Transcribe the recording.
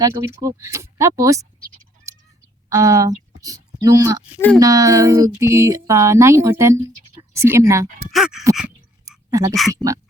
Gagawin ko. Tapos, nung nag 9 or 10 cm na, talaga si.